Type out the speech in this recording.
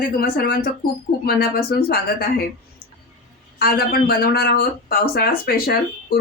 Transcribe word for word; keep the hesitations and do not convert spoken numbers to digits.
तुम्हा सर्वांचं खूप खूप मनापासून स्वागत आहे. आज आपण बनवणार आहोत पावसाळा स्पेशल.